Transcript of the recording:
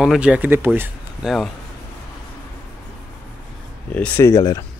No jack depois, né, ó. E é isso aí, galera.